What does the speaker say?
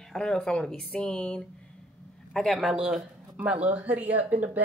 I don't know if I want to be seen. I got my little hoodie up in the back.